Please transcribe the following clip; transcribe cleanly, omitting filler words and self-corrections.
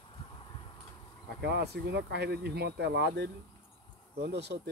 Aquela segunda carreira desmantelada, ele, quando eu soltei.